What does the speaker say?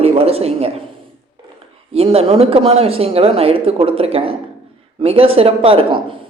வழிபாடு செய்யுங்க. இந்த நுணுக்கமான விஷயங்களை நான் எடுத்து கொடுத்துருக்கேன். மிக சிறப்பாக இருக்கும்.